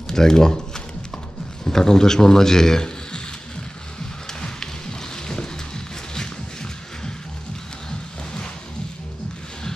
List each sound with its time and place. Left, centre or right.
0.1 s speech: centre
4.3 s music: left